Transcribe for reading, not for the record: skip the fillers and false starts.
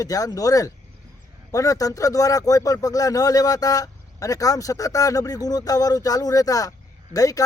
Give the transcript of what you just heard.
ધ્યાન દોરેલ, પણ તંત્ર દ્વારા કોઈ પણ પગલાં ન લેવાતા અને કામ સતત આ નબળી ગુણવત્તાવાળું ચાલુ રહેતા ગઈકાલે.